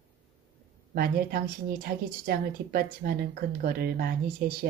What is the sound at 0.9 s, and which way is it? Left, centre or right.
A woman's voice, right.